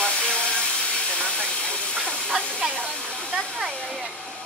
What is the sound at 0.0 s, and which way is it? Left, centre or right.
Steam, left.